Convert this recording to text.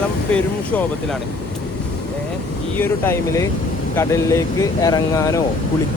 പെരും ക്ഷോഭത്തിലാണ്. ഈ ഒരു ടൈമിൽ കടലിലേക്ക് ഇറങ്ങാനോ.